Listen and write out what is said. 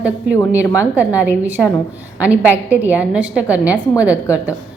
Flu निर्माण करणारे विषाणू आणि बॅक्टेरिया नष्ट करण्यास मदत करतं.